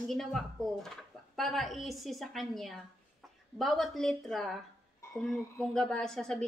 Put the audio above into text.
Ang ginawa ko, para easy sa kanya, bawat letra, kung gaba sasabihin